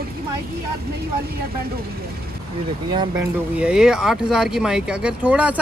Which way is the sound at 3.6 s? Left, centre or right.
Centre.